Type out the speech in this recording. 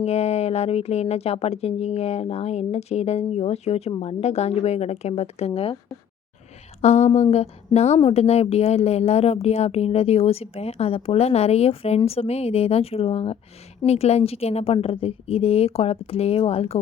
எல்லோரும் வீட்டில் என்ன சாப்பாடு செஞ்சீங்க? நான் என்ன செய்கிறதுன்னு யோசிச்சு யோசிச்சு மண்டை காஞ்சு போய் கிடக்கேன் பார்த்துக்கோங்க. ஆமாங்க, நான் மட்டும்தான் இப்படியா இல்லை எல்லோரும் அப்படியா அப்படின்றத யோசிப்பேன். அதை போல் நிறைய ஃப்ரெண்ட்ஸுமே இதே தான் சொல்லுவாங்க. இன்றைக்கி லஞ்சுக்கு என்ன பண்ணுறது, இதே குழப்பத்திலேயே வாழ்க்கை.